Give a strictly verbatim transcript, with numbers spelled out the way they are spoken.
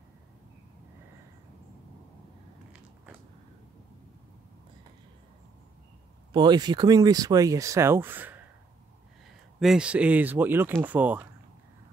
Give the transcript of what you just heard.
But if you're coming this way yourself, this is what you're looking for.